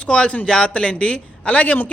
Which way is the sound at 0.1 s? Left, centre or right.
Left.